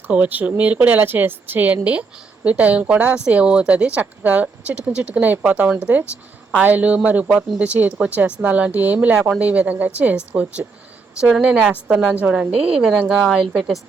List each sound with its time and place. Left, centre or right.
0.1 s speech: right